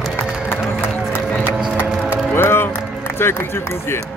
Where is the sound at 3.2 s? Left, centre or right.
Left.